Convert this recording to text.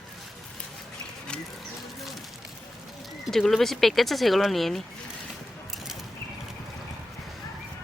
যেগুলো বেশি পেকেছে সেগুলো নিয়ে নি।